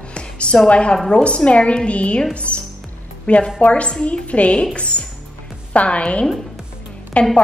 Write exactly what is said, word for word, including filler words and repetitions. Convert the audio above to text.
So I have rosemary leaves, we have parsley flakes, thyme, and